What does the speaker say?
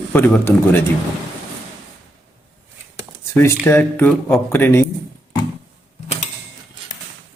পরিবর্তন করে দিব। সুইচটা একটু অফ করে নিই।